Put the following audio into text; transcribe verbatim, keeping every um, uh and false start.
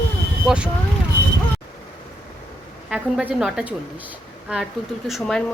বসো। এখন বাজে নটা চল্লিশ, আর তুলতুলকে সময়ের।